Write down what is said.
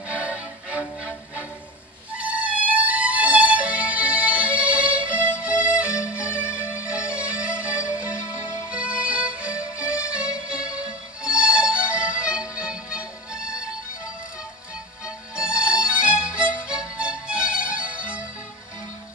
(no speech)